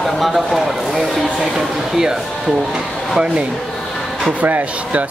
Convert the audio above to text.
The motherboard will be taken to here to burning, to flash the